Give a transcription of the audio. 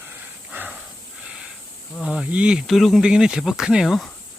이 노루궁뎅이는 제법 크네요.